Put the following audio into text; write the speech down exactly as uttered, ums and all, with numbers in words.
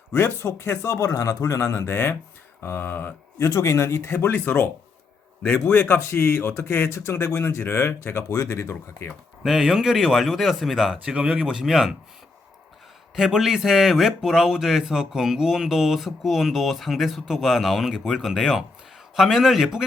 웹소켓 서버를 하나 돌려놨는데 어, 이쪽에 있는 이 태블릿으로 내부의 값이 어떻게 측정되고 있는지를 제가 보여드리도록 할게요. 네, 연결이 완료되었습니다. 지금 여기 보시면 태블릿의 웹 브라우저에서 건구온도, 습구온도, 상대 습도가 나오는 게 보일 건데요. 화면을 예쁘게